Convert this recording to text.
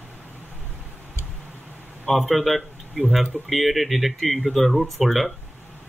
After that, you have to create a directory into the root folder.